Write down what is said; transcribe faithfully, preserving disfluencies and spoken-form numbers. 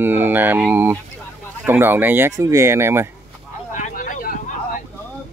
Công đoàn đang vác xuống ghe anh em ơi.